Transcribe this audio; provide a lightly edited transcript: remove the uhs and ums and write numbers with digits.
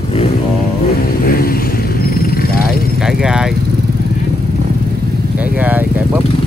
Cải gai, cải gai, cải bắp.